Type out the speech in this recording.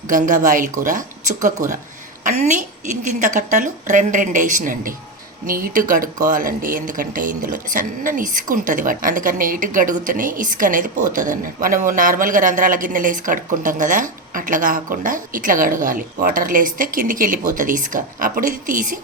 గంగాబాయిల కూర, చుక్క కూర అన్నీ ఇంతింత కట్టలు రెండు రెండు వేసినండి. నీట్గా కడుక్కోవాలండి, ఎందుకంటే ఇందులో సన్నని ఇసుక ఉంటుంది వాటి, అందుకని నీట్గా కడుగుతూనే ఇసుక అనేది పోతుంది అన్నట్టు. మనము నార్మల్గా రంధ్రాల గిన్నెలు వేసి కడుక్కుంటాం కదా, అట్లా కాకుండా ఇట్లా కడగాలి. వాటర్లు వేస్తే కిందికి వెళ్ళిపోతుంది ఇసుక. అప్పుడు ఇది తీసి